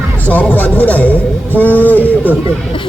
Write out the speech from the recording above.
ซ้อมคอนที่ไหนที่ตึก